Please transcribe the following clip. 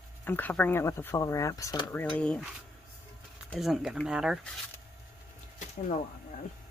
I'm covering it with a full wrap, so it really isn't gonna matter in the long run.